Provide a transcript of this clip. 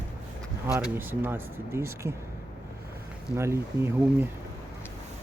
Гарні 17 диски на літній гумі.